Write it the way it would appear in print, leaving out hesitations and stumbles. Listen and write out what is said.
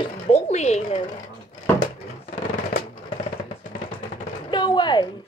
Bullying him. No way.